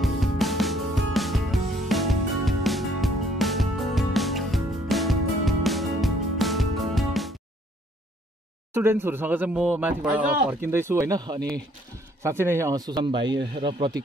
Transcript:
स्टुडेन्ट्सहरूसँग चाहिँ म माथिबाट फर्किँदैछु होइन। अनि साँच्चै नै सुशान्त भाइ र प्रतीक।